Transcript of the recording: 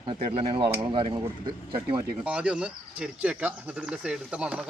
മെത്തേഡിൽ തന്നെയാണ് വളങ്ങളും കാര്യങ്ങളും കൊടുത്തിട്ട് ചട്ടി മാറ്റിയേക്കുന്നത്. ആദ്യം ഒന്ന് ചെരിച്ച് വെക്കാം. എന്നിട്ട് ഇതിന്റെ സൈഡിലത്തെ മണ്ണൊക്കെ.